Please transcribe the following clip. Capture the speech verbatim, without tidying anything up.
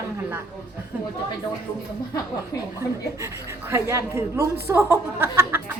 งหั่นละ กลัวจะไปโดนลุมกันมากกว่าผู้หญิงคนเดียว ข่อยย่านถือลุ่มโซ่ม